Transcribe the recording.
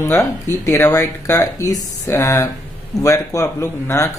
कि टेराबाइट का इस वायर को आप लोग ना।